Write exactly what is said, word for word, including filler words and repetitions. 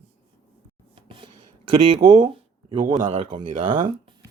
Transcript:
그리고 요거 나갈 겁니다.